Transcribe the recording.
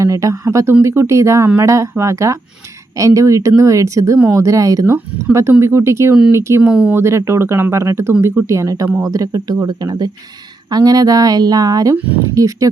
കേട്ടോ. അപ്പോൾ തുമ്പിക്കുട്ടി ഇതാ അമ്മയുടെ വക എന്റെ വീട്ടിൽ നിന്ന് മേടിച്ചത് മോതിരമായിരുന്നു. അപ്പോൾ തുമ്പിക്കുട്ടിക്ക് ഉണ്ണിക്ക് മോതിരം ഇട്ട് കൊടുക്കണം പറഞ്ഞിട്ട് തുമ്പിക്കുട്ടിയാണ് കേട്ടോ മോതിരമൊക്കെ ഇട്ട് കൊടുക്കണത്. അങ്ങനെ ഇതാ എല്ലാവരും ഗിഫ്റ്റൊക്കെ.